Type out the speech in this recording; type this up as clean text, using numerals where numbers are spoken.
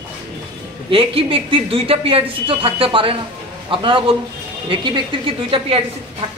একই ব্যক্তির দুইটা পিআরটিসি তো থাকতে পারে না। আপনারা বলুন, একই ব্যক্তির কি দুইটা পিআরটিসি থাকতে?